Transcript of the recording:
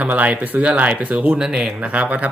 ำอะไรไปซื้ออะไรไปซื้อหุ้นนั่นเองนะครับก็ถ้า